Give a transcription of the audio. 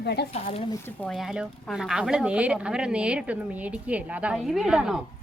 ഇവിടെ സാധനം വെച്ച് പോയാലോ? അവള് അവരെ നേരിട്ടൊന്നും മേടിക്കുകയില്ല. അതാ. ഈ വീടാണോ?